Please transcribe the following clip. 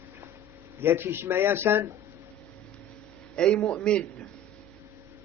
Yetişmeye sen ey mümin.